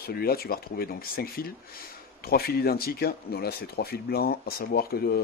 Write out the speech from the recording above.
Celui-là, tu vas retrouver donc 5 fils, 3 fils identiques. Donc là, c'est 3 fils blancs, à savoir que